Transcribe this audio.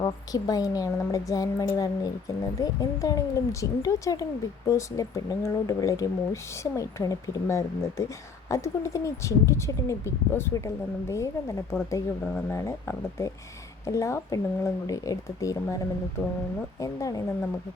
Rocky ബൈനെയാണ് നമ്മുടെ ജാൻമണി പറഞ്ഞിരിക്കുന്നത്. എന്താണെങ്കിലും ജിൻഡോ ചേട്ടൻ ബിഗ് ബോസിലെ പെണ്ണുങ്ങളോട് വളരെ മോശമായിട്ടാണ് പെരുമാറുന്നത്. അതുകൊണ്ട് തന്നെ ജിൻഡോ ചേട്ടനെ ബിഗ് ബോസ് വീട്ടിൽ നിന്നും വേഗം തന്നെ പുറത്തേക്ക് വിടണമെന്നാണ് അവിടുത്തെ എല്ലാ പെണ്ണുങ്ങളും കൂടി എടുത്ത തീരുമാനമെന്ന് തോന്നുന്നു. എന്താണെങ്കിലും നമുക്ക്.